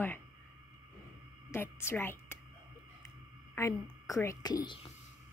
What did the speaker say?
That's right. I'm Cricky.